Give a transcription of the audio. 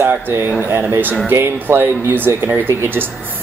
Acting, animation, gameplay, music, and everything. It just